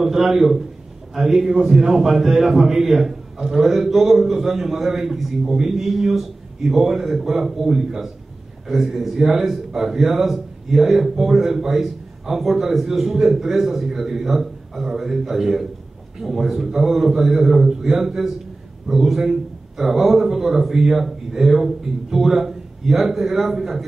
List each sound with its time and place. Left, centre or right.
0.0 s a man's voice: centre
3.6 s speech: centre